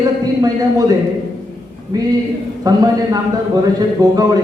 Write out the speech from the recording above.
गेल्या 3 महिन्यामध्ये मी सन्मान्य नामदार भरतशेठ गोगावले.